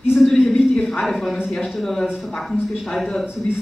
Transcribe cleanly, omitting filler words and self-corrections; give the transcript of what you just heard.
Ist natürlich eine wichtige Frage, vor allem als Hersteller oder als Verpackungsgestalter zu wissen,